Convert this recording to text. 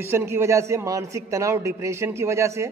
की वजह से, मानसिक तनाव, डिप्रेशन की वजह से।